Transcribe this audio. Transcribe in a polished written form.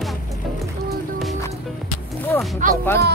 Wah, mentokan.